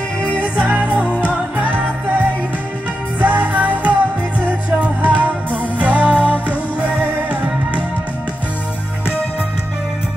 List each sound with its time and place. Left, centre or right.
0.2 s music: left
0.7 s music: right
3.2 s music: right